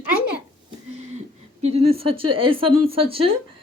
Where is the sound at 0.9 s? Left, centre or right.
Centre.